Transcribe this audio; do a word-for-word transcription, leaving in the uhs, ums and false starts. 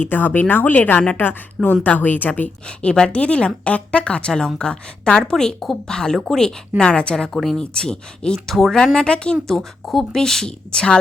দিতে হবে, না হলে রান্নাটা নোনতা হয়ে যাবে। এবার দিয়ে দিলাম একটা কাঁচা লঙ্কা। তারপরে খুব ভালো করে নাড়াচাড়া করে নিচ্ছি। এই থোর রান্নাটা কিন্তু খুব বেশি ঝাল।